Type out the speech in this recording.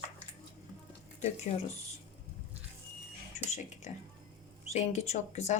Döküyoruz. Şu şekilde. Rengi çok güzel.